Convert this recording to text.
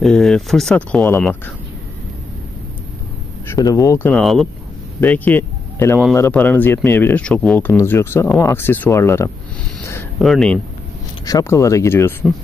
Fırsat kovalamak. Şöyle Vulcan'ı alıp belki elemanlara paranız yetmeyebilir, çok Vulcan'ınız yoksa, ama aksesuarlara. Örneğin şapkalara giriyorsun.